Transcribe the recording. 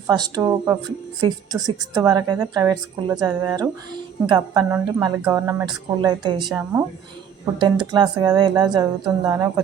First ఒక fifth sixth వరకు అయితే ప్రైవేట్ స్కూల్లో చదివారు. ఇంకా అప్పటి నుండి మళ్ళీ గవర్నమెంట్ స్కూల్లో అయితే వేసాము. ఇప్పుడు 10th class కదా, ఎలా చదువుతుందో అని ఒక.